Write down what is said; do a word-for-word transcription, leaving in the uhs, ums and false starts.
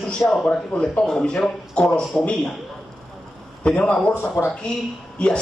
Ensuciado por aquí por el estómago, me hicieron colostomía. Tenía una bolsa por aquí y así.